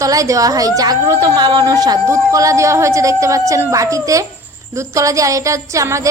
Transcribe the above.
তলায় দেওয়া হয়। জাগ্রত মা মনসা দুধ কলা দেওয়া হয়েছে, দেখতে পাচ্ছেন বাটিতে দুধ কলা দিয়ে। আর এটা হচ্ছে আমাদের।